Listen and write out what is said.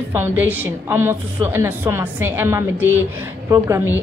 Foundation, ɔmo nso so ɛna sɔm ase ɛma me de program yi.